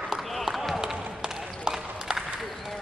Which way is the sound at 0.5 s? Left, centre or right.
Centre.